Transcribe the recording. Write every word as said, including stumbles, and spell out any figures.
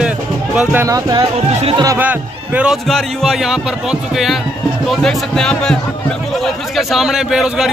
बल तैनात है और दूसरी तरफ है बेरोजगार युवा यहाँ पर पहुंच चुके हैं। तो देख सकते हैं यहाँ पे बिल्कुल ऑफिस के सामने बेरोजगार।